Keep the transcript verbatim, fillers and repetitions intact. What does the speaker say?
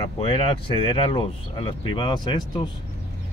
Poder acceder a los, a las privadas estos.